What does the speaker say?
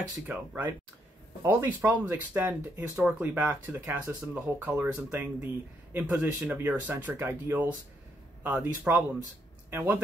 Mexico, right? All these problems extend historically back to the caste system, the whole colorism thing, the imposition of Eurocentric ideals, these problems. And one